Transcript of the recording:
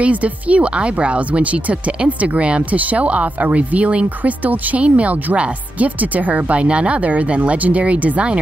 Raised a few eyebrows when she took to Instagram to show off a revealing crystal chainmail dress gifted to her by none other than legendary designer.